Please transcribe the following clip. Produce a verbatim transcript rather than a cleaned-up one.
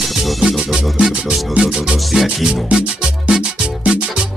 Los, los, los, los, los, los, los, los de Aquino.